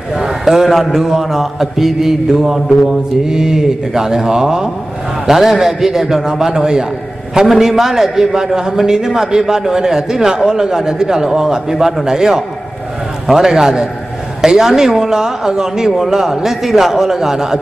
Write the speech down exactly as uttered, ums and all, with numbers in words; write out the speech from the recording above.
เออနော်ဒူအောင်နော်အပြည့်ဒီဒူအောင်ဒူအောင်စီတကလည်းဟောလာလည်းပဲပြည့်တယ်ပြောတော့ဘာတော့ရဟမနီမလည်းပြေပါတော့ဟမနီနဲ့မပြေပါတော့တဲ့သီလဩလကတဲ့သီလလောကပြေပါတော့နိုင်ရောဟောတကားတဲ့အရာနိဝလာအကောင်နိဝလာလက်သီလဩလကနော်။